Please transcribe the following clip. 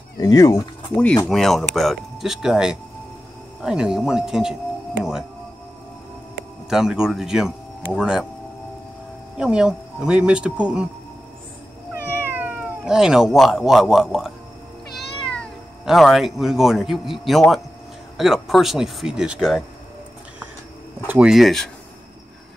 And you, what are you meowing about? This guy, I know you want attention. Anyway, time to go to the gym. Over and out. Meow meow. I mean, Mr. Putin. I know why. All right, we're gonna go in there. You know what? I gotta personally feed this guy. That's where he is.